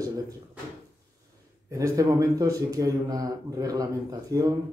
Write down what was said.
Eléctricos. En este momento sí que hay una reglamentación.